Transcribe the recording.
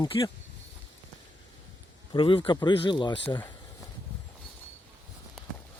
Прививка прижилася.